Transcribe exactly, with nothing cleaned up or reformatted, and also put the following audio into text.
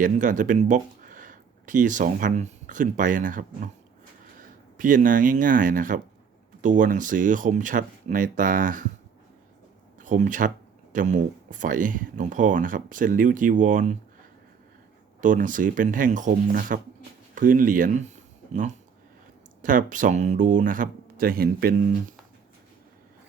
ยญก็อาจจะเป็นบล็อก ที่ สองพัน ขึ้นไปนะครับเนาะ พิจารณาง่ายๆนะครับ ตัวหนังสือคมชัดในตา คมชัดจมูกไฝหลวงพ่อนะครับ เส้นริ้วจีวร ตัวหนังสือเป็นแท่งคมนะครับ พื้นเหรียญเนาะ ถ้าส่องดูนะครับจะเห็นเป็น